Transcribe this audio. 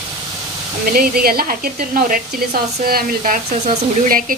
ಆಮೇಲೆ ಇದೆಲ್ಲ ಹಾಕಿರ್ತೀವಿ ನಾವು red chilli sauce, ಆಮೇಲೆ ಡಾರ್ಕ್ ಸಾಸ್, ಹುಳಿ ಹುಳಿ ಹಾಕಿ.